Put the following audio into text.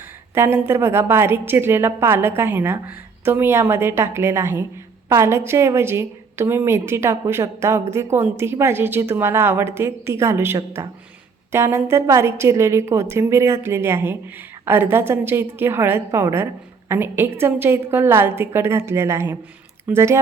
त्यानंतर बघा, बारीक चिरलेला पालक आहे ना, तो मी यामध्ये टाकलेला आहे. पालकच्या ऐवजी तुम्ही मेथी टाकू शकता, अगदी कोणतीही भाजी जी तुम्हाला आवडते ती घालू शकता. त्यानंतर बारीक चिरलेली कोथिंबीर घातलेली आहे, अर्धा चमचा इतकी हळद पावडर आणि 1 चमचा इतकं लाल तिखट घातलेलं आहे. जरी